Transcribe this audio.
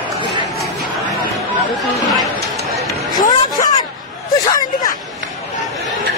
সৌরভ সর, তুই সর এদিকে।